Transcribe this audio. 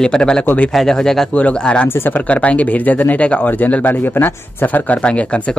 Sleeper वाला को भी फायदा हो जाएगा कि वो लोग आराम से सफर कर पाएंगे, भीड़ ज़्यादा नहीं रहेगा और जनरल वाले भी अपना सफर कर पाएंगे। कम से कम।